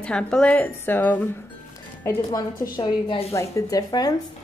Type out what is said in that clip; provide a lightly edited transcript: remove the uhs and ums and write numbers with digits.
Template. So I just wanted to show you guys like the difference.